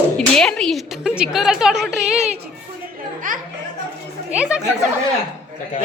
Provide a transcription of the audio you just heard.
ಇದೇನ್ರಿ ಇಷ್ಟೊಂದು ಚಿಕ್ಕದ್ರಲ್ಲಿ ತೋಡ್ಬಿಟ್ರಿ? ಏ, ಸಾಕು, ಸಾಕು, ಸಾಕು.